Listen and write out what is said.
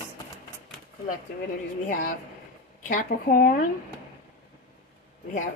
Collective energies. We have Capricorn. We have